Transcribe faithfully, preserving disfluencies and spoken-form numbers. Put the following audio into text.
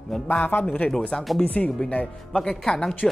Ba phát mình có thể đổi sang con pê xê của mình này. Và cái khả năng chuyển.